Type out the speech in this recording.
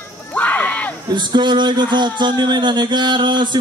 Score रहेको छ चण्डी मैदान 11।